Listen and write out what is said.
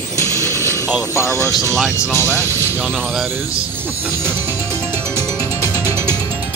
All the fireworks and lights and all that. Y'all know how that is.